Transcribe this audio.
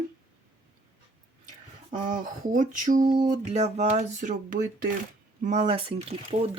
Хочу для вас зробити малесенький подарунок.